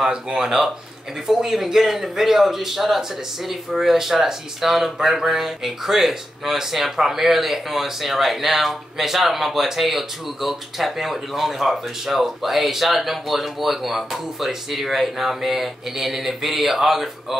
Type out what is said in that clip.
Going up. And before we even get in the video, just shout out to the city for real. Shout out to Stunna, Brand, and Chris. You know what I'm saying? Primarily, you know what I'm saying, right now. Man, shout out to my boy Tayo too. Go tap in with the Lonely Heart for sure. But hey, shout out to them boys. Them boys going cool for the city right now, man. And then in the videographer,